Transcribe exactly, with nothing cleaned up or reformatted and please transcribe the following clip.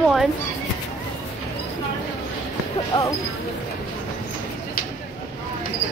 One. Oh.